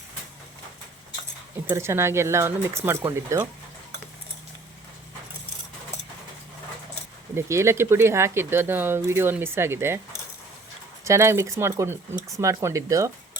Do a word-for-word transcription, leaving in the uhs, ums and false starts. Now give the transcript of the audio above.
ಈ ಥರ ಚೆನ್ನಾಗಿ ಎಲ್ಲವನ್ನು ಮಿಕ್ಸ್ ಮಾಡಿಕೊಂಡಿದ್ದು. ಇದಕ್ಕೆ ಏಲಕ್ಕಿ ಪುಡಿ ಹಾಕಿದ್ದು, ಅದು ವಿಡಿಯೋ ಒಂದು ಮಿಸ್ ಆಗಿದೆ. ಚೆನ್ನಾಗಿ ಮಿಕ್ಸ್ ಮಾಡ್ಕೊಂಡು ಮಿಕ್ಸ್ ಮಾಡಿಕೊಂಡಿದ್ದು.